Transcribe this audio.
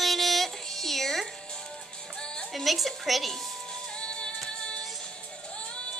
It here. It makes it pretty.